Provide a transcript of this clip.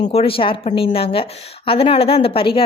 கூட ஷேர் பண்ணியிருந்தாங்க. அதனால தான் அந்த பரிகாரம்.